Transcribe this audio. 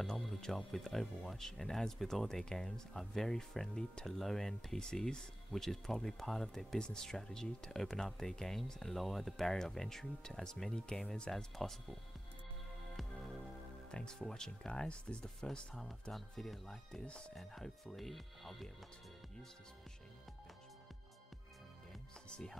Phenomenal job with Overwatch, and as with all their games, are very friendly to low-end PCs, which is probably part of their business strategy to open up their games and lower the barrier of entry to as many gamers as possible. Thanks for watching, guys. This is the first time I've done a video like this, and hopefully I'll be able to use this machine to benchmark other upcoming games to see how